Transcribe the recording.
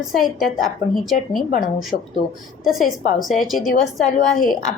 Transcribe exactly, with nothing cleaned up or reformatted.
साहित्यात आपण ही चटणी बनवू शकतो. तसेच पावसाळ्याचे दिवस चालू आहे.